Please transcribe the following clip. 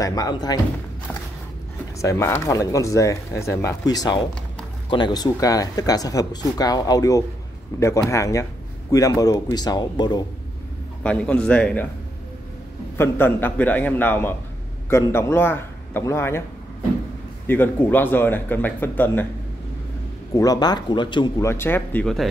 Giải mã âm thanh, giải mã hoặc là những con dề, giải mã Q6, con này của Suka này, tất cả sản phẩm của Suka Audio đều còn hàng nhá. Q5 Pro, Q6 Pro và những con dề nữa. Phân tần, đặc biệt là anh em nào mà cần đóng loa nhé, thì cần củ loa rời này, cần mạch phân tần này, củ loa bass, củ loa trung, củ loa chép thì có thể.